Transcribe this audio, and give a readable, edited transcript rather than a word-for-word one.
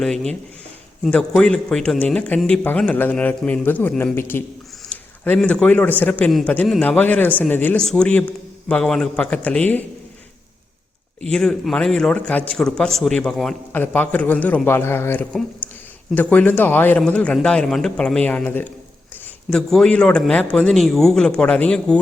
வைங்க. இந்த கோயிலுக்கு போயிட்டு வந்தீங்கன்னா கண்டிப்பாக நல்லது நடக்கும் என்பது ஒரு நம்பிக்கை. அதேமாதிரி இந்த கோயிலோட சிறப்பு என்னென்னு பார்த்தீங்கன்னா, நவகிரக சன்னதியில் சூரிய பகவானுக்கு பக்கத்துலேயே இரு மனைவிகளோட காட்சி கொடுப்பார் சூரிய பகவான். அதை பார்க்குறதுக்கு வந்து ரொம்ப அழகாக இருக்கும். இந்த கோயில் வந்து 1000 முதல் 2000 ஆண்டு பழமையானது. இந்த கோயிலோட மேப் வந்து நீங்கள் கூகுளில் போடாதீங்க.